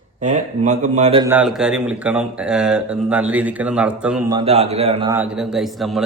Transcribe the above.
ഉമ്മാക്ക് ഉമ്മാന്റെ എല്ലാ ആൾക്കാരെയും വിളിക്കണം, നല്ല രീതിക്ക് തന്നെ നടത്തണം ഉമ്മാന്റെ ആഗ്രഹമാണ്. ആ ആഗ്രഹം ഗൈസ് നമ്മൾ.